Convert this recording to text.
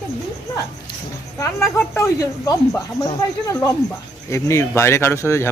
না, রান্নাঘরটা ওই যে লম্বা, আমাদের বাড়িটা না লম্বা। এমনি বাইরে কারোর সাথে।